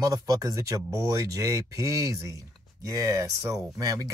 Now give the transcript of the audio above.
Motherfuckers, it's your boy Jay Peezy. Yeah, so, man, we